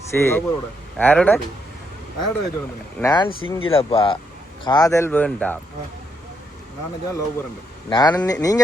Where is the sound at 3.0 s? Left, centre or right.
Centre.